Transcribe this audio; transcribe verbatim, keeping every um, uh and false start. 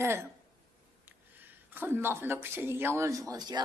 خدمة في نكسنية ونزغس.